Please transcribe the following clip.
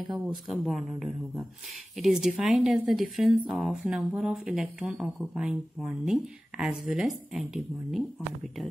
वो उसका bond order होगा। It is defined as the difference of number of electron occupying bonding as well as anti bonding orbital.